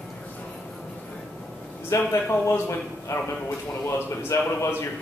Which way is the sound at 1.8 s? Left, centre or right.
Left.